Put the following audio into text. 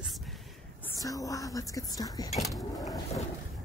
So let's get started.